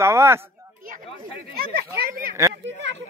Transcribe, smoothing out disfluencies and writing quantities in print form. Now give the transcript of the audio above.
ସାବାସ।